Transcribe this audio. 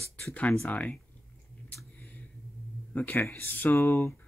2 times I. Okay, so